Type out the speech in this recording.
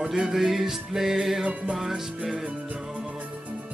The display of my splendor.